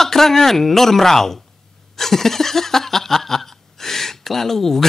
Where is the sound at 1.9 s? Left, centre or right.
Centre.